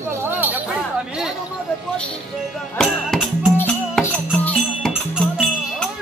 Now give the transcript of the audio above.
எப்படி சாமி?